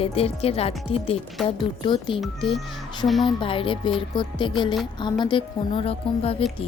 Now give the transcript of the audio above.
এদেরকে রাত্রি 1:30, 2টো, 3টে সময় বাইরে বের করতে গেলে আমাদের কোনো রকমভাবে।